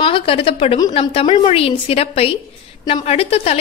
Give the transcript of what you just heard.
கருதப்படும் நம் தமிழ்மொழியின் சிறப்பை நம் அடுத்த.